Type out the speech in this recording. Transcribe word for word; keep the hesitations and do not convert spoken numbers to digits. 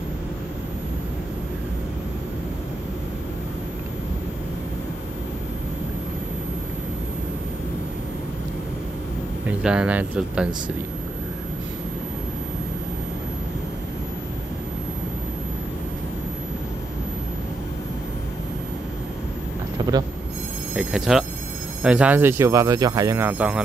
你在那就等死你。啊，差不多，可以开车了。二三四七五八多九海洋港转换。